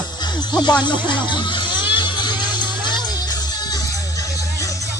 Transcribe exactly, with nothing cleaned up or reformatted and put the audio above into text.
บอล